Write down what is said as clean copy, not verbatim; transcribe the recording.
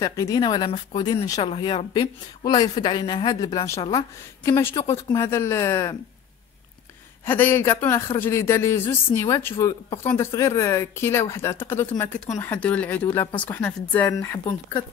فاقدين ولا مفقودين ان شاء الله يا ربي، والله يرفد علينا هاد البلا ان شاء الله. كما شفتوا قلت لكم هذا الكاطو خرج لي دار لي زوج سنيوات. شوفوا pourtant درت غير كيله وحده، تقدروا نتوما كي تكونوا حديروا العيد ولا parce que حنا في الجزائر نحبوا.